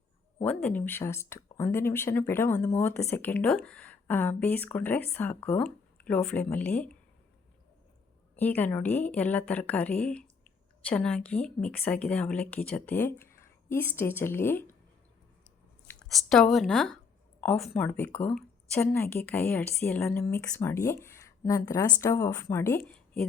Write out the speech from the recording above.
ಒಂದು ನಿಮಿಷ ಅಷ್ಟು, ಒಂದು ನಿಮಿಷನೂ ಬೇಡ, ಒಂದು 30 ಸೆಕೆಂಡು ಬೇಯಿಸ್ಕೊಂಡ್ರೆ ಸಾಕು ಲೋ ಫ್ಲೇಮಲ್ಲಿ. ಈಗ ನೋಡಿ, ಎಲ್ಲ ತರಕಾರಿ ಚೆನ್ನಾಗಿ ಮಿಕ್ಸ್ ಆಗಿದೆ ಅವಲಕ್ಕಿ ಜೊತೆ. ಈ ಸ್ಟೇಜಲ್ಲಿ ಸ್ಟವನ್ನು ಆಫ್ ಮಾಡಬೇಕು. ಚೆನ್ನಾಗಿ ಕೈ ಆಡಿಸಿ ಎಲ್ಲನೂ ಮಿಕ್ಸ್ ಮಾಡಿ ನಂತರ ಸ್ಟವ್ ಆಫ್ ಮಾಡಿ.